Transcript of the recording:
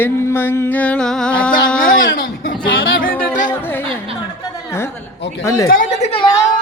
ജന്മങ്ങളായി. വേണം പാടാൻ വേണ്ടിട്ട്. ഏ? അല്ലേ?